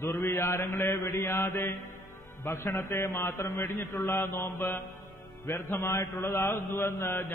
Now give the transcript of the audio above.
ദുർവിചാരങ്ങളെ വെടിയാതെ ഭക്ഷണത്തെ മാത്രം വെടിഞ്ഞിട്ടുള്ള നോമ്പ് വ്യർത്ഥമായിട്ടുള്ളതാകുന്നുവെന്ന്.